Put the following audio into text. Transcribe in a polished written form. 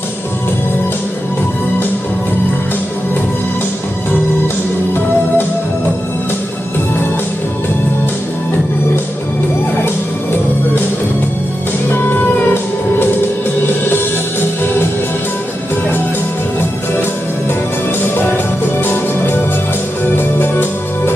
(no speech)